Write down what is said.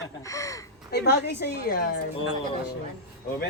Ay, bagay sa'yo yan. Oo. Oh,